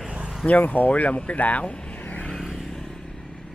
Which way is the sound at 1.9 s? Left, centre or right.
Left.